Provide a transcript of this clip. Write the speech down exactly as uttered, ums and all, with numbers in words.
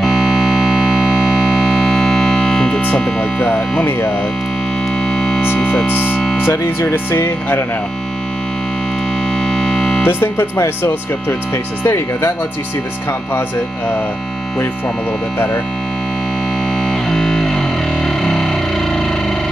You can get something like that. Let me uh, see if that's... Is that easier to see? I don't know. This thing puts my oscilloscope through its paces. There you go. That lets you see this composite uh, waveform a little bit better.